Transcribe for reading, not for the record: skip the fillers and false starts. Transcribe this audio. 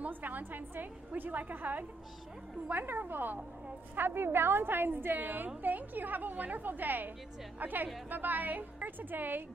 Almost Valentine's Day. Would you like a hug? Sure. Wonderful. Happy Valentine's Day. Thank you. Have a wonderful day. You too. Okay, bye-bye. Here today.